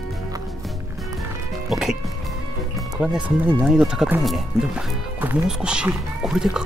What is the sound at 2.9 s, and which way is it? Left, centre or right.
Speech, centre.